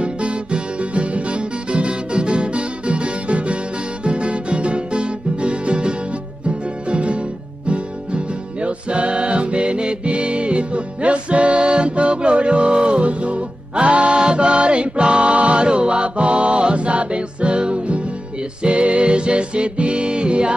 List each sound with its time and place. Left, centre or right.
0.0 s music: right